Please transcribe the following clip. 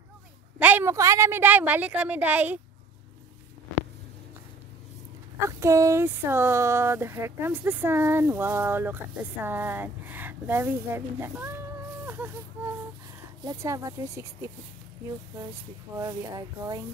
Day, mo ko ana mi day, balik kami day. Okay, so here comes the sun. Wow, look at the sun. Very, very nice. Let's have a 360 view first before we are going.